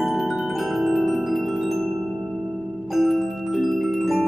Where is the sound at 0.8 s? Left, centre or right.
Centre.